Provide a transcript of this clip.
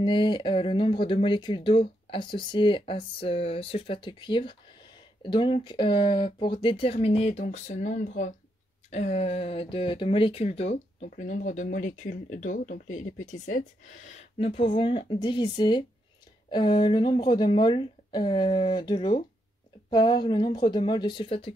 Le nombre de molécules d'eau associées à ce sulfate de cuivre. Donc, pour déterminer donc ce nombre de molécules d'eau, donc le nombre de molécules d'eau, donc les petits z, nous pouvons diviser le nombre de moles de l'eau par le nombre de moles de sulfate de